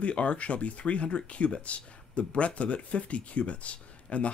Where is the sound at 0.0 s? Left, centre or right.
Left.